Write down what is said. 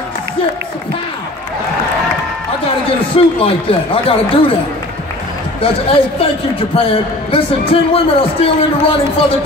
Zip, pow. I gotta get a suit like that. I gotta do that. Hey, thank you, Japan. Listen, 10 women are still in the running for the